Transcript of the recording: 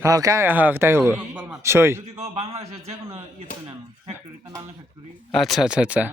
হ্যাঁ হ্যাঁ, তাই হবো সই। যদি কও বাংলাদেশের যে কোনো ইয়েতে নেন, ফ্যাক্টরিতে নামলে ফ্যাক্টরি। আচ্ছা আচ্ছা আচ্ছা।